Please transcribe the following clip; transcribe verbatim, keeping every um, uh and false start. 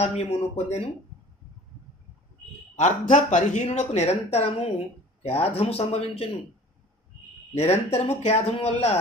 తాదాత్మ్యమును పొందెను. అర్ధ పరిహీనునకు నిరంతరము ఖేదము సంభవించును. నిరంతరము ఖేదము వల్ల.